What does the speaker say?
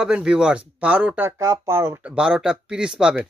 পাবেন viewers, 12টা cup, 12টা piece পাবেন।